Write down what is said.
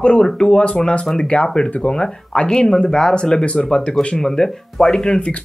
அப்புறம் ஒரு 2 hours 1 hours வந்து கேப் எடுத்துக்கோங்க. அகெயின் வந்து வேறு சிலபஸ் ஒரு 10 கொஷின் வந்து படிக்கணும்னு ஃபிக்ஸ்.